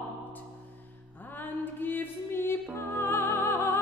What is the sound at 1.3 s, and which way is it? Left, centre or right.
Music, left.